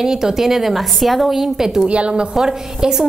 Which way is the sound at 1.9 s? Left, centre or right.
Right.